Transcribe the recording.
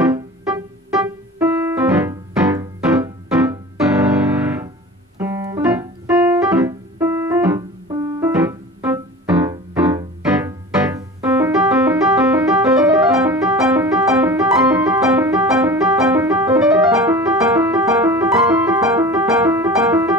(no speech)